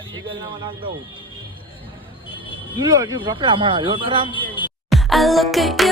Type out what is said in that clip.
Kilo હજી રટલા મારા યોતરામ. I look at you.